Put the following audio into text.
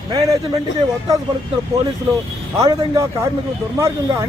Management కి ఒత్తాసు పలుకుతున్నారు పోలీసులు. ఆ విధంగా కార్మికులు దుర్మార్గంగా.